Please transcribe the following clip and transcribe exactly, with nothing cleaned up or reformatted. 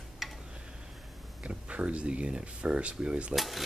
I'm gonna purge the unit first. We always like to